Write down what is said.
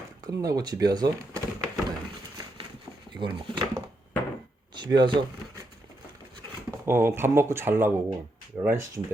끝나고 집에 와서 네, 이걸 먹죠. 집에 와서 밥 먹고 잘라고 11시쯤.